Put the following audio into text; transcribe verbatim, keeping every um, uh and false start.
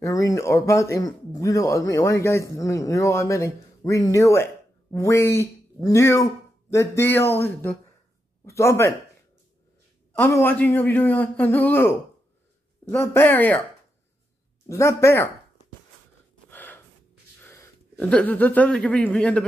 And re- or you know, I mean, why you guys, I mean, you know what I'm meaning? Renew it. Renew the deal. Something. I've been watching W W E on, on Hulu. It's not fair here. It's not fair. This doesn't give me end up.